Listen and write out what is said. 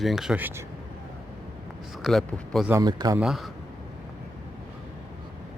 Większość sklepów pozamykana.